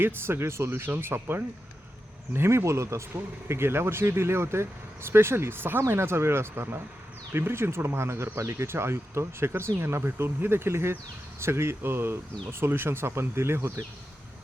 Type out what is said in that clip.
हेच सगळे सोल्युशन्स आपण नेहमी बोलत असतो. हे गेल्या वर्षीही दिले होते. स्पेशली 6 महिन्याचा वेळ असताना पिंपरी चिंचवड महानगरपालिकेचे आयुक्त शेखर सिंग यांना भेटून ही देखील हे सगळी सोल्युशन्स आपण दिले होते.